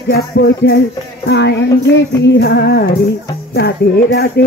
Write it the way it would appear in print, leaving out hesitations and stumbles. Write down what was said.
जपो चल आएंगे बिहारी, राधे राधे।